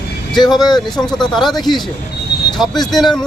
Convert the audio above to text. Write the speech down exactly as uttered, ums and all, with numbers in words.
যেভাবে নৃশংসতা তারা দেখিয়েছে, ছাব্বিশ দিনের।